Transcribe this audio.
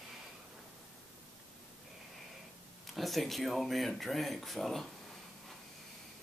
I think you owe me a drink, fella.